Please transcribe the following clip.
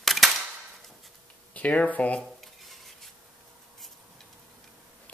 Careful.